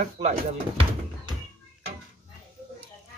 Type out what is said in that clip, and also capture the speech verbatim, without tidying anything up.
Các loại gia vị.